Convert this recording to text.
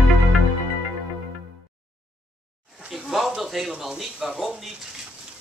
Ik wou dat helemaal niet. Waarom niet?